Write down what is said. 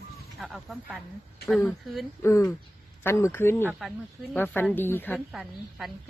เอาความฝันฝันเมื่อคืน อืมฝันเมื่อคืนนี่ เอาฝันเมื่อคืน ว่าฝันดีครับ เมื่อคืนฝัน